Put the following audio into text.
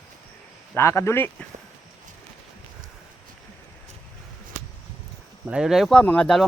Lakad uli. Malayo-layo pa, mga dalawang